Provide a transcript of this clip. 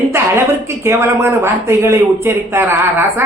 எந்த அளவிற்கு கேவலமான வார்த்தைகளை உச்சரித்தார் ஆ ராசா.